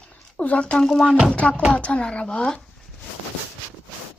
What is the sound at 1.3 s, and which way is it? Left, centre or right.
Speech, left.